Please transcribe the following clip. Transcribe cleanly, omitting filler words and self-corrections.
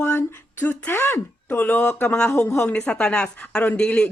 1 to 10. Tulo ka mga hunghong ni Satanas aron dili.